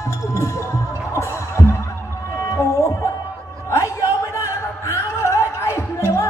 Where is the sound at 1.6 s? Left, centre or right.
Left.